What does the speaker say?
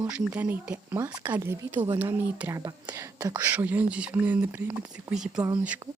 Можу ніде не йти. Маска для відео, вона мені треба. Так що я надіюсь, ви мене не приймете таку їбланочку.